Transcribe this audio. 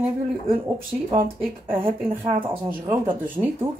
Hebben jullie een optie? Want ik heb in de gaten als een rood dat dus niet doet.